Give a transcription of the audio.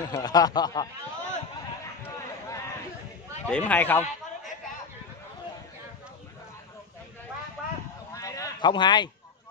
Điểm 2-0. 0-2.